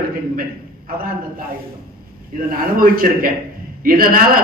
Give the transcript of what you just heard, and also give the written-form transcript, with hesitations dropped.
நிம்மதி. அதான் அந்த தாயகம். இதை நான் அனுபவிச்சிருக்கேன். இதனால.